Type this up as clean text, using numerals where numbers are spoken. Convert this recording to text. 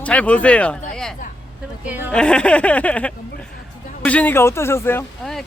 잘 보세요. 예. 그럴게요. 보시니까 어떠셨어요? 네.